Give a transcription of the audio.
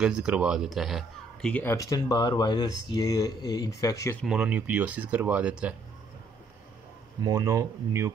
करवा देता है, ठीक है। Epstein Barr virus ये इन्फेक्शियस मोनोन्यूक्लियोसिस करवा देता है,।